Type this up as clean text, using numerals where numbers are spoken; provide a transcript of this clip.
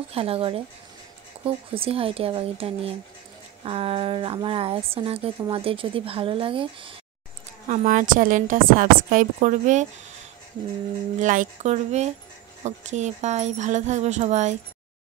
খেলা করে, খুব খুশি হয় টিয়া পাখিটা নিয়ে। আর আমার আয়াত সোনাকে তোমাদের যদি ভালো লাগে আমার চ্যানেলটা সাবস্ক্রাইব করবে, লাইক করবে। ওকে বাই, ভালো থাকবে সবাই।